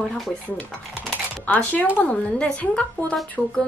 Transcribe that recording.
하고 있습니다. 아쉬운 건 없는데 생각보다 조금